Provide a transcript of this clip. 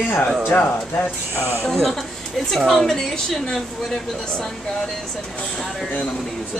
Yeah, duh. That's Yeah. It's a combination of whatever the sun god is and Ilmater. And I'm going to use